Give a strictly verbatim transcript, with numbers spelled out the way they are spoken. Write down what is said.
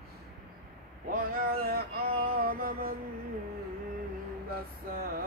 وقد خاب من دساها.